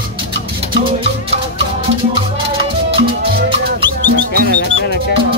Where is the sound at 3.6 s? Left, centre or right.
Right.